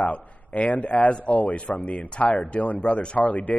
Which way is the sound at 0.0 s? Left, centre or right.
Left.